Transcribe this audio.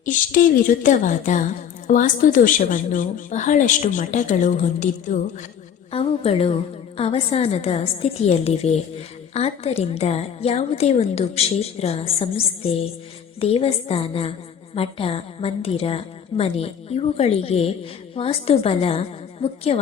ಇಷ್ಟೇ ವಿರುದ್ಧವಾದ ವಾಸ್ತುದೋಷವನ್ನು ಬಹಳಷ್ಟು ಮಠಗಳು ಹೊಂದಿದ್ದು ಅವುಗಳು ಅವಸಾನದ ಸ್ಥಿತಿಯಲ್ಲಿವೆ. ಆದ್ದರಿಂದ ಯಾವುದೇ ಒಂದು ಕ್ಷೇತ್ರ, ಸಂಸ್ಥೆ, ದೇವಸ್ಥಾನ, ಮಠ, ಮಂದಿರ, ಮನೆ ಇವುಗಳಿಗೆ ವಾಸ್ತುಬಲ ಮುಖ್ಯ.